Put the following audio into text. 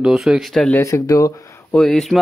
200 extra ले सकते हो। और इसमें।